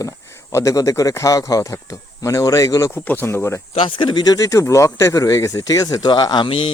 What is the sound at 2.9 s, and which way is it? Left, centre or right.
Speech, left.